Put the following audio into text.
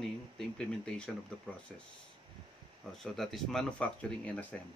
The implementation of the process. So that is manufacturing and assembly.